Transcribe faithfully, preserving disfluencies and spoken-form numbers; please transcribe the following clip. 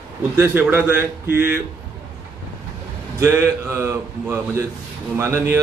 उद्देश एवढाच आहे की जे अ, म- म्हणजे माननीय.